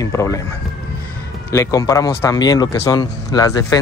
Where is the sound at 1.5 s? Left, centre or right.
Centre.